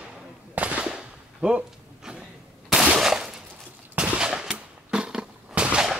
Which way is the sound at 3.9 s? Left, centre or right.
Centre.